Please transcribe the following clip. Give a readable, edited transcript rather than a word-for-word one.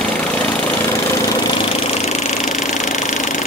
(no speech)